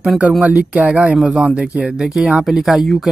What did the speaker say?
Open करूंगा, लिख के आएगा अमेज़न। देखिए यहाँ पे लिखा है you.